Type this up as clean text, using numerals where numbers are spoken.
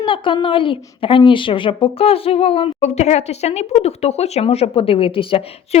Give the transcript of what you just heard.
На каналі раніше вже показувала. Повторятися не буду, хто хоче, може подивитися.